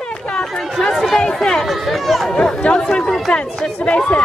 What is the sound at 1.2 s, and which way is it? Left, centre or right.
Chatter, centre.